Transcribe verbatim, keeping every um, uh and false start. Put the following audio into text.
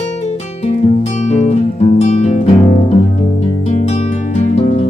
(no speech)